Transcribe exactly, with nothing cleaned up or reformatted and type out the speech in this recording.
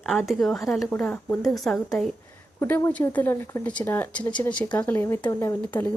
ఆర్థిక వ్యవహారాలు కూడా ముందుకు సాగుతాయి. కుటుంబ జీవితంలో ఉన్నటువంటి చిన్న చిన్న చిన్న చికాకులు ఏవైతే ఉన్నాయో అవన్నీ తొలగి.